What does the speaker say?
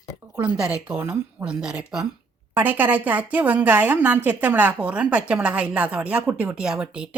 உளுந்தரைக்கோணும், உளுந்தரைப்பம். வடைக்கரைச்சாச்சு. வெங்காயம் நான் செத்த மிளகா போடுறேன், பச்சை மிளகாய் இல்லாதபடியாக குட்டி குட்டியாக வெட்டிட்டு.